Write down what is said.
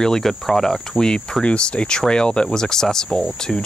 Really good product. We produced a trail that was accessible to